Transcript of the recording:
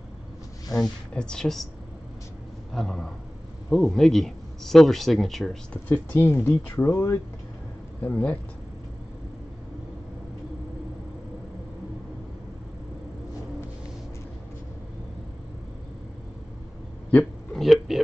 And it's just, I don't know. Oh, Miggy. Silver signatures. The 15 Detroit. M. Nicked. Yep.